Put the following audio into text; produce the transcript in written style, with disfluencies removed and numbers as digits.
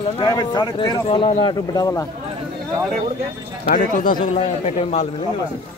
भाई 1350 वाला लाट बड़ा वाला 1450 पेटे में माल मिलेंगे।